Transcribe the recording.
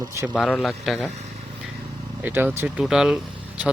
হচ্ছে 12 লাখ টাকা। এটা হচ্ছে টোটাল।